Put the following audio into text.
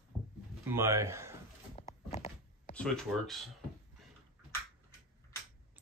My switch works.